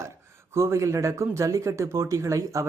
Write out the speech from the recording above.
கோவையில் நடக்கும் ஜல்லிக்கட்டு போட்டிகளை அவர்